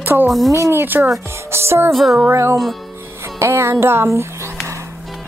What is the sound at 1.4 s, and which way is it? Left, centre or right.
Music, right.